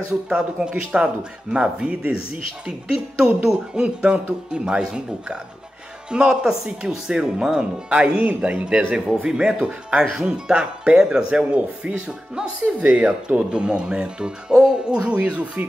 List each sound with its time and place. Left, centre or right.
0.3 s speech: right
10.1 s speech: centre
10.5 s speech: right
12.8 s speech: right
13.5 s speech: right